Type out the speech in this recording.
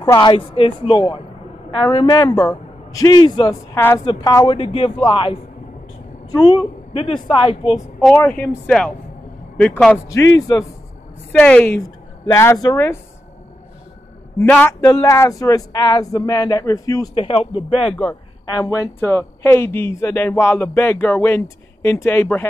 Christ is Lord. And remember, Jesus has the power to give life through the disciples or himself, because Jesus saved Lazarus, not the Lazarus as the man that refused to help the beggar and went to Hades, and then while the beggar went into Abraham.